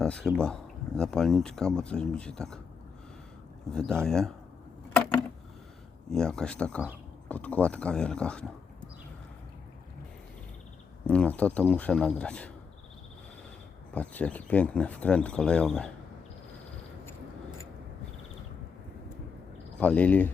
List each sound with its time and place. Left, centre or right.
0.0 s speech: centre
3.7 s speech: centre
6.1 s speech: centre
11.0 s speech: centre
13.9 s speech: centre
19.8 s speech: centre